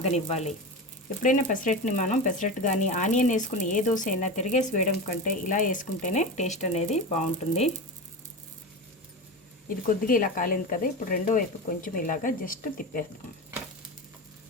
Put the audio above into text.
మగ్గనివ్వాలి. ఎప్పుడైనా పెసరట్టుని మనం పెసరట్టు కానీ ఆనియన్ వేసుకుని ఏ దోశ అయినా తిరిగేసి వేయడం కంటే ఇలా వేసుకుంటేనే టేస్ట్ అనేది బాగుంటుంది. ఇది కొద్దిగా ఇలా కాలింది కదా, ఇప్పుడు రెండో వైపు కొంచెం ఇలాగా జస్ట్ తిప్పేద్దాం.